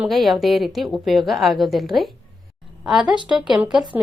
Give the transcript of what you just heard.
ನಮ್ಗೆ ಯಾವುದೇ ರೀತಿ ಉಪಯೋಗ ಆಗೋದಿಲ್ಲ ರೀ. ಆದಷ್ಟು ಕೆಮಿಕಲ್ಸ್.